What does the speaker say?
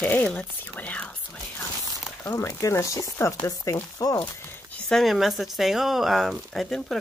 Okay, let's see what else. What else? Oh my goodness, she stuffed this thing full. She sent me a message saying, oh, I didn't put a